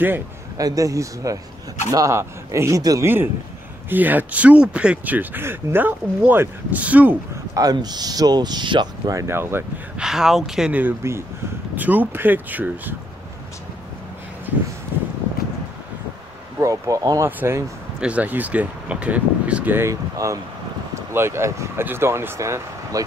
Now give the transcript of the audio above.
Gay. And then he's like, nah, and he deleted it. He had two pictures, not one, two. I'm so shocked right now. Like, how can it be two pictures? Bro, but all I'm saying is that he's gay, okay? He's gay. Like, I just don't understand. Like,